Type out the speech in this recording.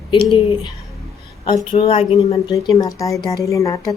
ಇಲ್ಲಿ ಅವ್ರು ಟ್ರೂ ಆಗಿ ನಿಮ್ಮನ್ನು ಪ್ರೀತಿ ಮಾಡ್ತಾ ಇದ್ದಾರೆ. ಇಲ್ಲಿ ನಾಟಕ.